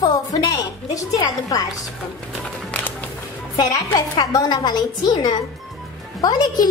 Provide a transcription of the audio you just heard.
Fofo, né? Deixa eu tirar do plástico. Será que vai ficar bom na Valentina? Olha que